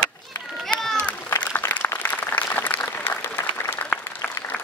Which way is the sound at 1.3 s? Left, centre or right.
Left.